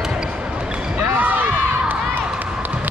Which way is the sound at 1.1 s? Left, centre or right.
Right.